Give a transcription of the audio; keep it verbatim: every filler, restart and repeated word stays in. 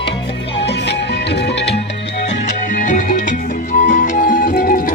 (no speech)